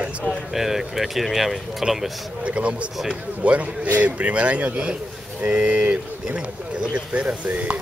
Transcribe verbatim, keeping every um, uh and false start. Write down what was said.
Eh, de aquí de Miami, Columbus. De Columbus. Sí. Bueno, eh, primer año aquí, eh, dime, ¿qué es lo que esperas? Eh,